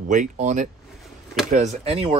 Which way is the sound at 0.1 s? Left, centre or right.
Right.